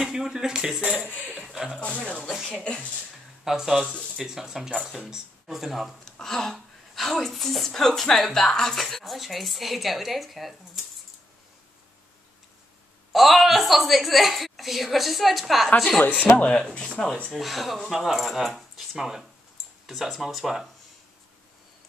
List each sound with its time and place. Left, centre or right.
0.0 s speech: centre
2.0 s speech: left
2.2 s a woman's voice: centre
2.6 s speech: left
3.4 s a woman's voice: centre
6.0 s a woman's voice: centre
13.1 s a woman's voice: centre
16.3 s speech: left
17.3 s a woman's voice: centre